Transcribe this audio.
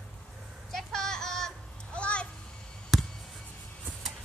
Jackpot, alive.